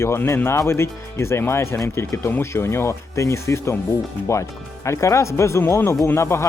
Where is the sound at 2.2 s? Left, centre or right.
Left.